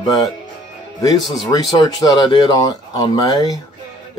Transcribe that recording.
But this is research that I did on May.